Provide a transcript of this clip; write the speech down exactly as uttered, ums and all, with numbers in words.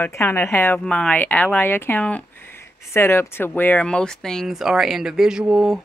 I kind of have my Ally account set up to where most things are individual.